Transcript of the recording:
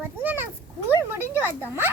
பார்த்தீங்கன்னா நாங்கள் ஸ்கூல் முடிஞ்சு வந்தோமா.